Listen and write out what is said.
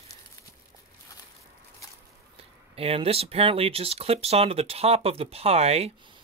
And this apparently just clips onto the top of the Pi.